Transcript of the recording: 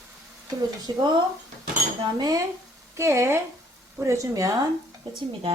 둘러주시고 그 다음에 깨 뿌려주면 끝입니다.